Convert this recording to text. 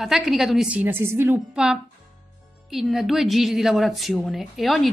La tecnica tunisina si sviluppa in due giri di lavorazione e ogni